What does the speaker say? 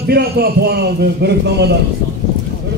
Bir hata puan aldı gırıklamadan.